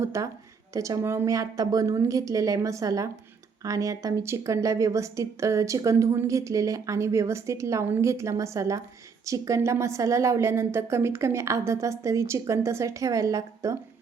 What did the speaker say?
होता, त्याच्यामुळं मी आत्ता बनवून घेतलेला आहे मसाला. आणि आता मी चिकनला व्यवस्थित चिकन धुवून घेतलेले आहे आणि व्यवस्थित लावून घेतला मसाला. चिकनला मसाला लावल्यानंतर कमीत कमी अर्धा तास तरी चिकन तसंच ठेवायला लागतं.